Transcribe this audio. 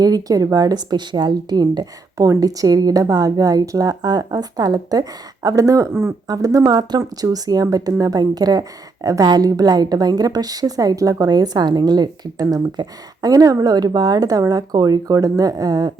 മയ്യഴിക്ക് ഒരുപാട് സ്പെഷ്യാലിറ്റി ഉണ്ട്. പോണ്ടിച്ചേരിയുടെ ഭാഗമായിട്ടുള്ള ആ സ്ഥലത്ത് അവിടുന്ന് മാത്രം ചൂസ് ചെയ്യാൻ പറ്റുന്ന ഭയങ്കര വാല്യൂബിളായിട്ട് ഭയങ്കര പ്രഷ്യസ് ആയിട്ടുള്ള കുറേ സാധനങ്ങൾ കിട്ടും നമുക്ക്. അങ്ങനെ നമ്മൾ ഒരുപാട് തവണ കോഴിക്കോട് നിന്ന്.